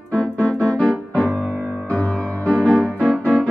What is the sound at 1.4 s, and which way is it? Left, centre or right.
Music, right.